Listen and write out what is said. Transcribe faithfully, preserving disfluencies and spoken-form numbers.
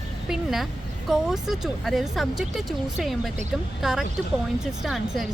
പിന്നെ കോഴ്സ് ചൂ അതായത് സബ്ജക്റ്റ് ചൂസ് ചെയ്യുമ്പോഴത്തേക്കും correct point system അനുസരിച്ച്.